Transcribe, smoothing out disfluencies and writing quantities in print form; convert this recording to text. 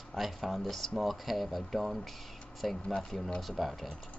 I found this small cave. I don't think Matthew knows about it.